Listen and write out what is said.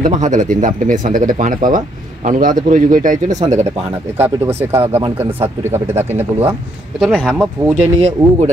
හදලා තියෙනවා. අපිට මේ සඳකඩ පහන පවා අනුරාධපුර යුගයට අයිති වෙන සඳකඩ පහනක්. එක පිටුපස එක ගමන් කරන සත්තු ටික අපිට දකින්න පුළුවන්. ඒතකොට මේ හැම පූජනීය වූ ගොඩ.